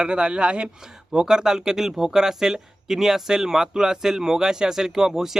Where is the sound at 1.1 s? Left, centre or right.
Right.